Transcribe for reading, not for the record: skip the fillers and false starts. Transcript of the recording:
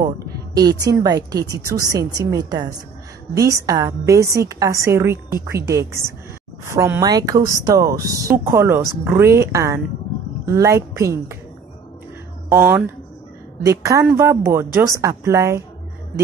18 by 32 centimeters. These are basic Asterisk Liquidex from Michael Stores. Two colors, gray and light pink. On the canvas board, just apply the